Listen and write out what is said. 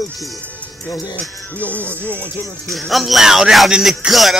You know what I'm saying? You don't want your little kids. I'm loud out in the cut.